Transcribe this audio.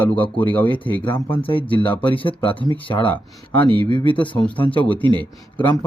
तालुका कोरेगाव येथे ग्रामपंचायत, जिल्हा परिषद प्राथमिक शाळा आणि विविध संस्थांच्या वतीने.